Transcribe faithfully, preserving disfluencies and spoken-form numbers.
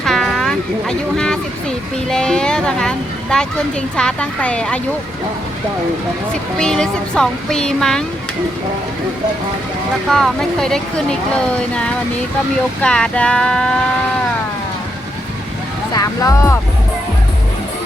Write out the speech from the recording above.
ค่ะอายุ ห้าสิบสี่ ปีแล้วนะคะ ได้ขึ้นชิงช้าตั้งแต่อายุ สิบ ปีหรือ สิบสอง ปีมั้ง แล้วก็ไม่เคยได้ขึ้นอีกเลยนะ วันนี้ก็มีโอกาสอ่ะ สามรอบ